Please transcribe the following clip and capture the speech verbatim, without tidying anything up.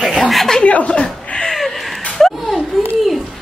I know. Yeah, please.